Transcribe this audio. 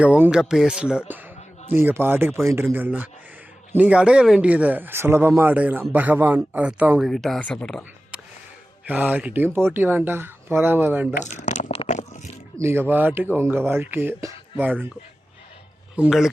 உங்கள் பேஸில் நீங்கள் பாட்டுக்கு போயிட்டு இருந்தீங்கன்னா நீங்கள் அடைய வேண்டியதை சுலபமாக அடையலாம். பகவான் அதைத்தான் உங்ககிட்ட ஆசைப்படுறான். யார்கிட்டையும் போட்டி வேண்டாம், பொறாமை வேண்டாம். நீங்கள் பாட்டுக்கு உங்கள் வாழ்க்கையை வாழுங்க. உங்களுக்கு.